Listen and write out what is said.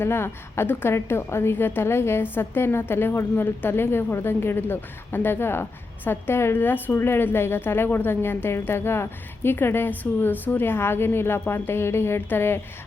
ಅದು ಕರೆಕ್ಟು. ಅದೀಗ ತಲೆಗೆ ಸತ್ಯನ ತಲೆ ಹೊಡೆದ್ಮೇಲೆ ತಲೆಗೆ ಹೊಡೆದಂಗೆ ಹೇಳಿದ್ಲು ಅಂದಾಗ, ಸತ್ಯ ಹೇಳಿದ ಸುಳ್ಳು ಹೇಳಿದ್ಲ ಈಗ ತಲೆಗೆ ಹೊಡೆದಂಗೆ ಅಂತ ಹೇಳಿದಾಗ, ಈ ಕಡೆ ಸೂರ್ಯ ಹಾಗೇನೂ ಇಲ್ಲಪ್ಪ ಅಂತ ಹೇಳಿ ಹೇಳ್ತಾರೆ.